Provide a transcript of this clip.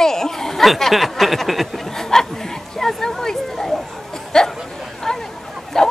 She has no voice today.